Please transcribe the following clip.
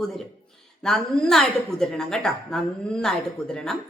കുതിരും. നന്നായിട്ട് കുതിരണം കേട്ടോ, നന്നായിട്ട് കുതിരണം.